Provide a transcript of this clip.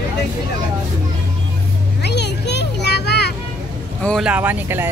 हो, लावा निकला है।